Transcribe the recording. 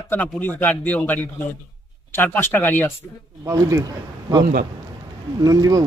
না, police guard দিয়ে গাড়ি ঢুকে যেত, 4-5টা গাড়ি আসতো। বাবুদের। কোন বাবু? নন্দীবাবু।